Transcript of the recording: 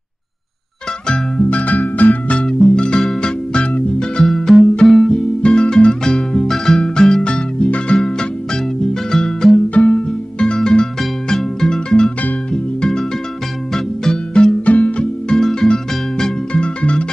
(no speech)